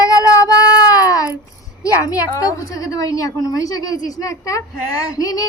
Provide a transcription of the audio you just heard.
গেল আবার। কি আমি একটাও ফুচকা খেতে পারিনি এখনো। মানিষা খেয়েছিস না একটা? হ্যাঁ। নে নে।